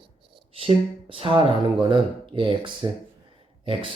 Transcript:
14라는 거는 얘 x.